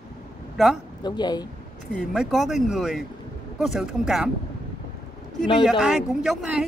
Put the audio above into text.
Đó. Đúng vậy. Thì mới có cái người có sự thông cảm. Chứ bây giờ ai cũng giống ai.